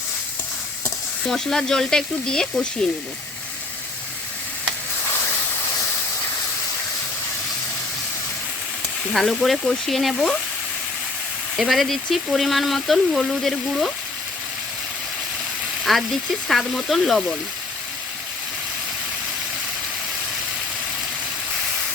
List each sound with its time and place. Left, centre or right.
1.2 s frying: centre
2.8 s speech: centre
9.1 s speech: centre
11.5 s speech: centre
15.8 s speech: centre